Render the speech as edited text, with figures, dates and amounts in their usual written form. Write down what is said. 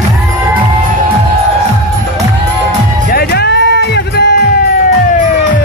जय जय।